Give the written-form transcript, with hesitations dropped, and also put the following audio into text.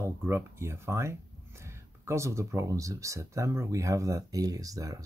Grub EFI. Because of the problems of September, we have that alias there as